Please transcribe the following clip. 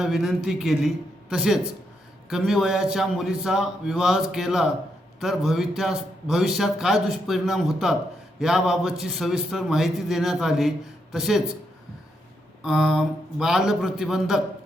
विनंती केली. तसेच कमी वयाच्या मुलीचा विवाह केला तर भविष्यात काय दुष्परिणाम होतात याबाबतची सविस्तर माहिती देण्यात आली. तसेच बालप्रतिबंधक.